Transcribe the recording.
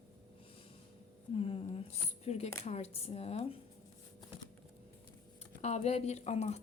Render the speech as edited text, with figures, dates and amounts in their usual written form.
Süpürge kartı. Ve bir anahtar.